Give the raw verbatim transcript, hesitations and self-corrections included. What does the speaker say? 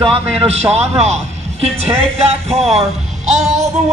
Man of Sean Roth can take that car all the way.